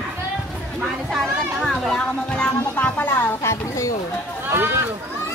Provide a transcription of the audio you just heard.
Mali-sali ka tanga, wala kang mapapala, sabi ko sa'yo.